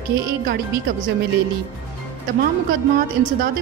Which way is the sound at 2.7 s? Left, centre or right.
Right.